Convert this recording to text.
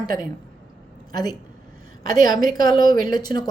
అంట నేను. అది అదే అమెరికాలో వెళ్ళొచ్చిన.